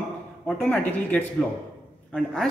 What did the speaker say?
Automatically gets blocked. And as